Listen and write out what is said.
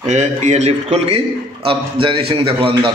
ये लिफ्ट खुल गई। अब जरी सिंह देखो अंदर।